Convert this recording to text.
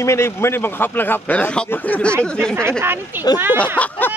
ไม่ได้บังคับนะครับ ไม่ได้ครับ สายตานี่เก่งมาก